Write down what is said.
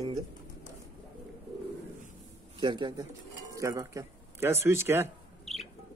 İndi. Gel gel gel. Gel bak gel. Gel su iç gel.